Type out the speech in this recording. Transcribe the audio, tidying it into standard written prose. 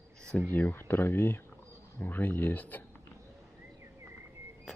Сидів в траві, вже есть.